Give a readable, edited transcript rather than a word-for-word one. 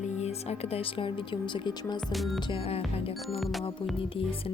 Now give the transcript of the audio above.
Arkadaşlar, videomuza geçmezden önce eğer hala kanalıma abone değilseniz.